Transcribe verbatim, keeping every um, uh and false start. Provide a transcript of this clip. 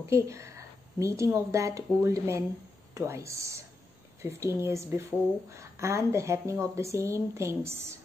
Okay, meeting of that old man twice, fifteen years before, and the happening of the same things.